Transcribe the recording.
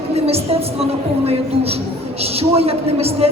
Не мистецтво наповнює душу, що як не мистецтво.